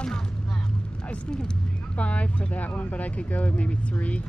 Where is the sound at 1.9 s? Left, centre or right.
Left.